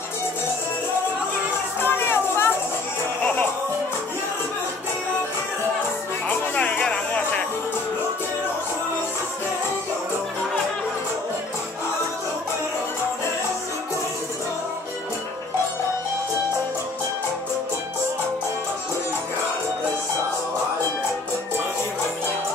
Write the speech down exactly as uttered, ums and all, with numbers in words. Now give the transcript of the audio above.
여기 왜 이렇게 시원해요, 오빠? 아무나 여기가 나은 것 같아.